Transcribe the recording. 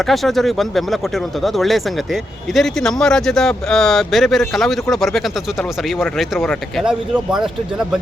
ಪ್ರಕಾಶ್ ರಾಜ್ ಅವರಿಗೆ ಬಂದು ಬೆಂಬಲ ಕೊಟ್ಟಿರುವಂಥದ್ದು ಅದು ಒಳ್ಳೆಯ ಸಂಗತಿ. ಇದೇ ರೀತಿ ನಮ್ಮ ರಾಜ್ಯದ ಬೇರೆ ಬೇರೆ ಕಲಾವಿದರು ಕೂಡ ಬರ್ಬೇಕಂತ ಅನ್ಸುತ್ತಲ್ವ ಸರ್ ಈ ಹೋರಾಟ, ರೈತರ ಹೋರಾಟಕ್ಕೆ? ಕಲಾವಿದರು ಭಾಳಷ್ಟು ಜನ.